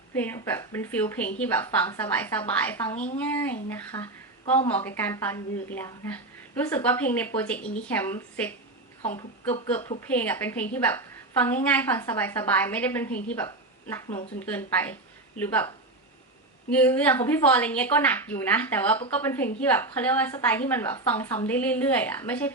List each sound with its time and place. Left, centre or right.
0.1 s a woman's voice: centre
2.9 s speech: centre
3.2 s a woman's voice: centre